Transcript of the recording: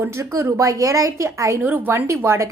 ஒன்றுக்கு ரூபாய் 7,500 வண்டி வாடகை.